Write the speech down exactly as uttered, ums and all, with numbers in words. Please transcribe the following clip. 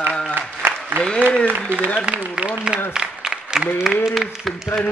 Leer es liberar neuronas, leer es entrar en